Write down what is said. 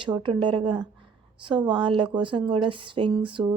చోటు ఉండరుగా. సో వాళ్ళ కోసం కూడా స్వింగ్స్.